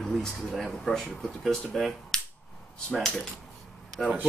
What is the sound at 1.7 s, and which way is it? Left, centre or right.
Cap gun, centre.